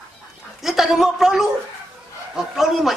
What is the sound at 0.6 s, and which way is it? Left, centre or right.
A man's voice, centre.